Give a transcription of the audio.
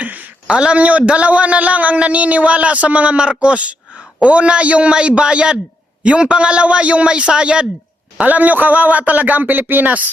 Alam nyo, dalawa na lang ang naniniwala sa mga Marcos. Una, yung may bayad. Yung pangalawa, yung may sayad. Alam nyo, kawawa talaga ang Pilipinas.